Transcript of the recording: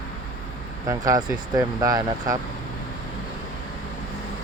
ตั้งค่า System ได้นะครับ